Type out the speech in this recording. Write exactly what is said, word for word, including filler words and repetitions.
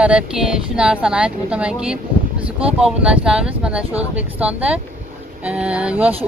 Keyin shu narsani aytib o'tamanki, bizni ko'p obunachilarimiz mana shu O'zbekistonda e, yoshi.